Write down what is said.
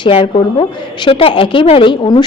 Share করব, সেটা একেবারেই।